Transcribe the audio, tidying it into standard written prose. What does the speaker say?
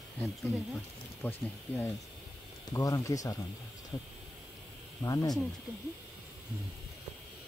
पसिना गरम के साह्रो हुन्छ मार्नै।